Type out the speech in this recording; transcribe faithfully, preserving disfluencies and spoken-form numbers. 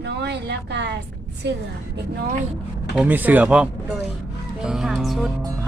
น้อยแล้วก็เสื้อเด็กน้อย โอ้มีเสือพร้อม โดยมีหาชุด